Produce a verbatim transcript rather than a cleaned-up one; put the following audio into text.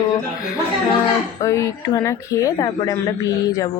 ওই একটুখানি খেয়ে তারপরে আমরা বেরিয়ে যাব।